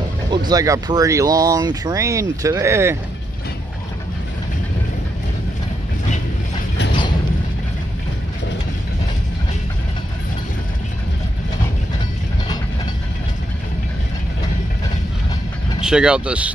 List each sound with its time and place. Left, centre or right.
0.5 s speech: centre
15.8 s speech: centre